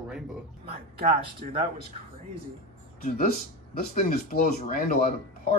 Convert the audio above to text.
Rainbow. My gosh, dude, that was crazy. Dude, this thing just blows Randall out of the park.